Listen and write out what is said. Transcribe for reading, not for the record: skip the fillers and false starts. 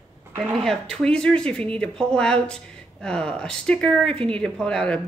Then we have tweezers if you need to pull out a sticker, if you need to pull out a